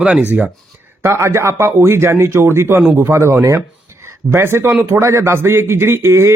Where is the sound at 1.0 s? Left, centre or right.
Right.